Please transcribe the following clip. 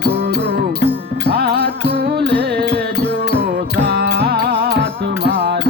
ગુરુ હાથ લેજો સાથ. મારી.